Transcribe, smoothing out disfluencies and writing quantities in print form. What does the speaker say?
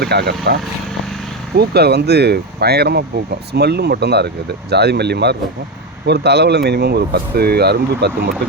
தான் பூக்கள் வந்து பயங்கரமாக பூக்கும். ஸ்மெல்லு மட்டும்தான் இருக்குது. ஜாதி மல்லி மாதிரி இருக்கும். ஒரு தளவில் மினிமம் ஒரு 10 அரும்பு 10 மட்டும்.